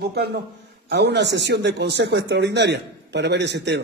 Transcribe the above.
Convocarnos a una sesión de consejo extraordinaria para ver ese tema.